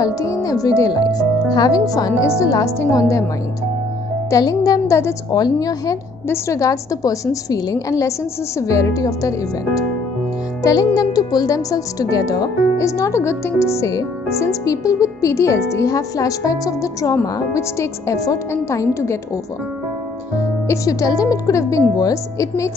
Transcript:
In everyday life. Having fun is the last thing on their mind. Telling them that it's all in your head disregards the person's feeling and lessens the severity of their event. Telling them to pull themselves together is not a good thing to say, since people with PTSD have flashbacks of the trauma which takes effort and time to get over. If you tell them it could have been worse, it makes